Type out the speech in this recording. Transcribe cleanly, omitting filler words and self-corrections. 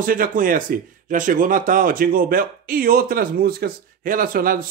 Você já conhece, Já Chegou o Natal, Jingle Bell e outras músicas relacionadas.